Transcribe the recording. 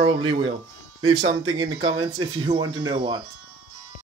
Probably will. Leave something in the comments if you want to know what.